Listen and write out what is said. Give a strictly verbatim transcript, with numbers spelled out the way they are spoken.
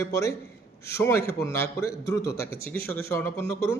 পড়ে, সময় ক্ষেপণ না করে দ্রুত তাকে চিকিৎসকের শরণাপন্ন করুন।